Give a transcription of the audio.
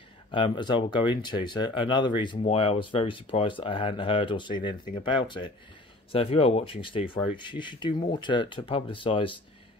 As I will go into. So another reason why I was very surprised that I hadn't heard or seen anything about it. So if you are watching Steve Roach, you should do more to publicise.